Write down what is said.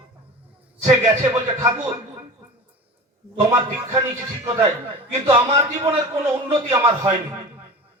সে গেছে, বলছে ঠাকুর তোমার দীক্ষা নিয়েছি ঠিক কথাই, কিন্তু আমার জীবনের কোনো উন্নতি আমার হয়নি।